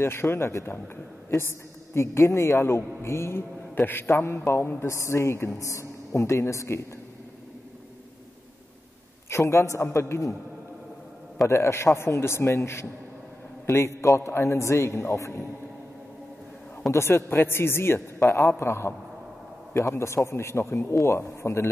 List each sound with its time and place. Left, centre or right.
0.0 s a man's voice: left
2.0 s a man's voice: left
3.7 s a man's voice: left
4.1 s a man's voice: left
9.3 s a man's voice: left
11.4 s a man's voice: left
16.9 s a man's voice: left